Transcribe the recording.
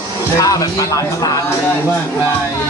ท่าแบบประหลาดประหลาด ว่าใคร